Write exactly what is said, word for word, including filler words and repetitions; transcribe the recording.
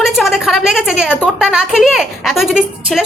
বলেছি, আমাদের খারাপ লেগেছে যে তোরটা না খেলিয়ে এতই যদি ছেলে।